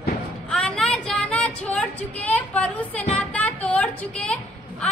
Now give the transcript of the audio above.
आना जाना छोड़ चुके, परू से नाता तोड़ चुके।